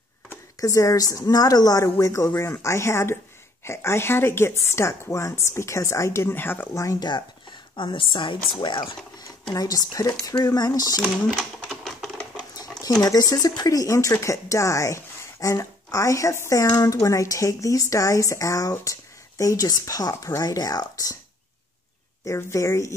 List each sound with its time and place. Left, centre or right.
0.6 s a woman's voice: left
6.3 s speech: left
6.7 s speech: left
9.5 s speech: left
10.2 s speech: left
11.2 s typewriter: centre
12.8 s speech: left
22.2 s speech: left